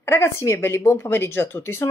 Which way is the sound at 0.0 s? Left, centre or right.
Left.